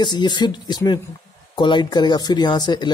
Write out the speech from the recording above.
ये फिर इसमें कोलाइड करेगा, फिर यहाँ से।